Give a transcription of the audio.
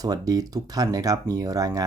สวัสดีทุกท่านนะครับ มีรายงาน